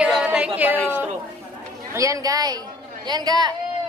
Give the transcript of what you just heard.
Thank you. Ayan, guy. Ayan, ga.